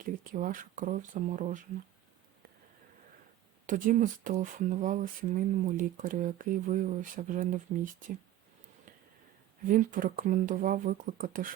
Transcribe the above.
Ваша кров заморожена. Тоді ми зателефонували сімейному лікарю, який виявився вже не в місті. Він порекомендував викликати.